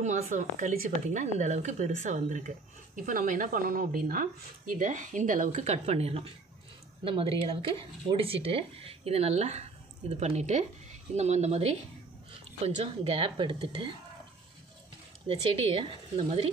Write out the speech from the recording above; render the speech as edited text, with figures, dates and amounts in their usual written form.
மாதம் கழித்து பார்த்திங்கன்னா இந்த அளவுக்கு பெருசாக வந்திருக்கு. இப்போ நம்ம என்ன பண்ணணும் அப்படின்னா இதை இந்த அளவுக்கு கட் பண்ணிடணும். இந்த மாதிரி அளவுக்கு ஒடிச்சிட்டு இதை நல்லா இது பண்ணிவிட்டு இந்த மாதிரி கொஞ்சம் கேப் எடுத்துட்டு இந்த செடியை இந்த மாதிரி.